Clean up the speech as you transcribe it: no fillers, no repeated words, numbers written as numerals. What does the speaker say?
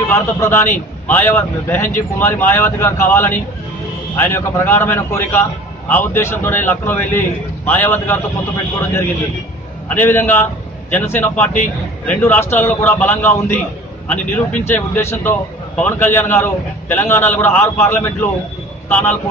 భారత ప్రధాని బెహెన్జీ కుమారి మాయావతి గారు కావాలని ఆయన యొక్క ప్రగాఢమైన కోరిక. ఆ ఉద్దేశంతోనే లక్నో వెళ్లి మాయావతి గారితో పొత్తు పెట్టుకోవడం జరిగింది. అదేవిధంగా జనసేన పార్టీ రెండు రాష్ట్రాలలో కూడా బలంగా ఉంది అని నిరూపించే ఉద్దేశంతో పవన్ కళ్యాణ్ గారు తెలంగాణలో కూడా 6 పార్లమెంట్లు స్థానాలు.